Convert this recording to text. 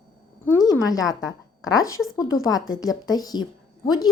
Ні, малята, краще збудувати для птахів.